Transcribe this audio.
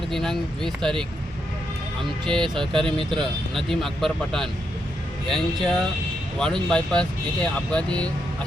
दिनांक 20 तारीख आमचे सहकारी मित्र नदीम अकबर पठाण यांच्या वाळूंज बायपास येथे अपघाती.